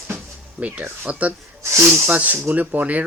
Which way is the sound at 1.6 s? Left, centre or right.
Right.